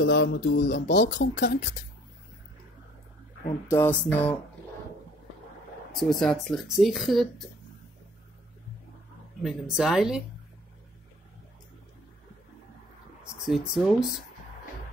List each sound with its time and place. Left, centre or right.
0.0 s speech: left
3.6 s speech: centre
5.9 s speech: centre
9.4 s speech: centre
13.5 s speech: centre